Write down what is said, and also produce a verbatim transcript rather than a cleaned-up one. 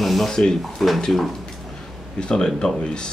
I'm not say you put until it's not like dog is.